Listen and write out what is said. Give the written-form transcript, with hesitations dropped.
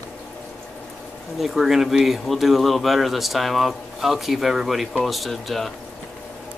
I think we'll do a little better this time. I'll keep everybody posted.